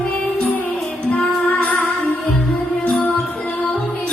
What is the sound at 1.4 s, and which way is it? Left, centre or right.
Music, left.